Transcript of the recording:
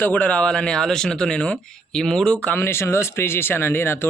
కూడా రావాలనే ఆలోచనతో నేను ఈ మూడు కాంబినేషన్లో స్ప్రే చేశానండి నా.